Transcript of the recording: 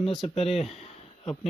से पहले अपने।